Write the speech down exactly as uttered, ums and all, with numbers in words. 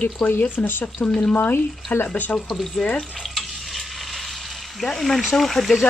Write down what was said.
كويس ونشفته من المي، هلأ بشوحه بالزيت. دائما شوحوا الدجاج.